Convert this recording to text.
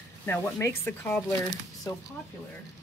Now, what makes the cobbler so popular